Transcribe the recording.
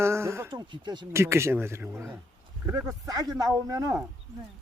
그래서 좀 깊게 심는 거예요. 깊게 심어야 되는구나. 그리고 싹이 나오면은 네.